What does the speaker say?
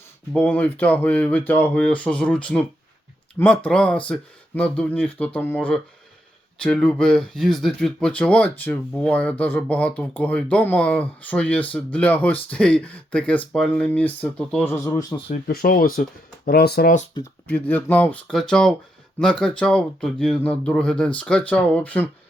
Бо воно і втягує, і витягує, що зручно. Матраси надувні, хто там може чи любить їздить відпочивати, чи буває навіть багато в кого й вдома, що є для гостей таке спальне місце, то теж зручно собі пішов, ось раз-раз під'єднав, скачав, накачав, тоді на другий день скачав. В общем,